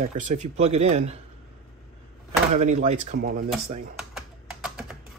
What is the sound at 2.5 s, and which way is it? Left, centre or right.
Speech, right.